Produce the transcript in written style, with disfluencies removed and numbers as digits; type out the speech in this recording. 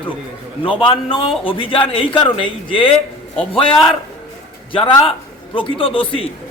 নবান্ন অভিযান এই কারণেই যে অভয়ার যারা প্রকৃত দোষী।